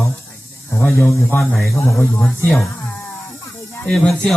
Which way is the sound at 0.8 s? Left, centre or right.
Left.